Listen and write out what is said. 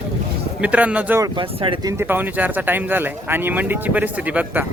मित्रांनो, जवळपास 3:30 ते 3:45चा टाइम झालाय आणि मंडीची परिस्थिती बघता.